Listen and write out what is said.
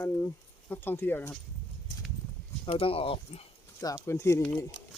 นักท่องเที่ยวนะครับ เราต้องออกจากพื้นที่นี้